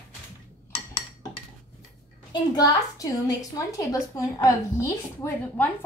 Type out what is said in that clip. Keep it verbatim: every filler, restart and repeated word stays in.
In glass two, mix one tablespoon of yeast with one